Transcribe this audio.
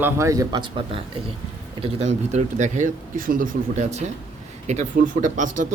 হয় যে পাঁচ পাতা। এই যে এটা যদি আমি ভিতরে একটু দেখাই, কি সুন্দর ফুল ফুটে আছে। এটা ফুল ফুটে পাঁচটা। তো।